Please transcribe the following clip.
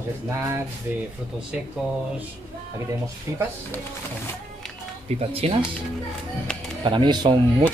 Snacks de frutos secos. Aquí tenemos pipas, son pipas chinas. Para mí son mucho.